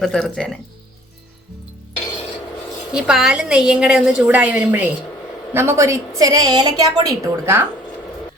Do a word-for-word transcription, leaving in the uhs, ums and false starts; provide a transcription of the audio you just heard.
തെറിച്ചേനെ. ഈ പാലും നെയ്യും കൂടെ ഒന്ന് ചൂടായി വരുമ്പോഴേ നമുക്കൊരു ഇച്ചിരി ഏലക്കാപ്പൊടി ഇട്ട് കൊടുക്കാം.